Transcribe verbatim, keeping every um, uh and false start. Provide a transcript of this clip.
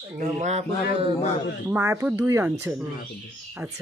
মায়াপুর দুই অঞ্চল। আচ্ছা।